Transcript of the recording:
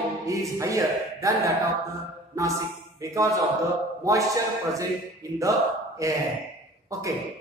Is higher than that of the Nasik because of the moisture present in the air. Okay.